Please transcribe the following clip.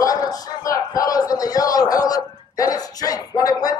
Roman Schumacher colours in the yellow helmet. That is Chief. When it went.